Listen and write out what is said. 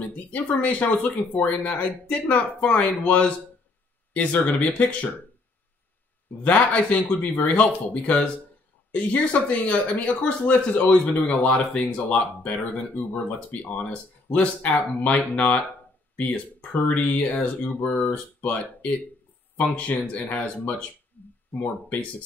The information I was looking for and that I did not find was, is there going to be a picture? That, I think, would be very helpful because here's something, I mean, of course, Lyft has always been doing a lot of things a lot better than Uber, let's be honest. Lyft's app might not be as pretty as Uber's, but it functions and has much more basic.